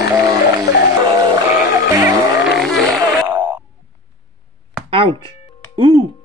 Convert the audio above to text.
Ouch! Ooh!